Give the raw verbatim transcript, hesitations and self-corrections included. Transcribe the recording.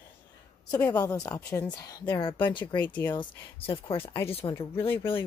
So we have all those options. There are a bunch of great deals. So of course, I just wanted to really, really,